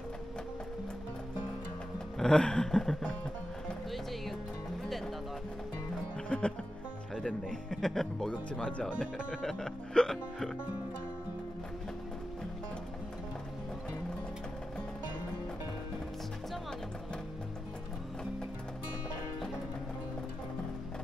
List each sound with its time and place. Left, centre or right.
2.2 s a sound: left
2.6 s speech: centre
6.2 s music: left
7.2 s speech: centre
8.6 s speech: left
9.4 s speech: centre
9.9 s a sound: left